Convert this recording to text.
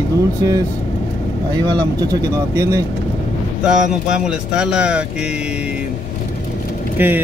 Dulces. Ahí va la muchacha que nos atiende. Nos va a molestarla que.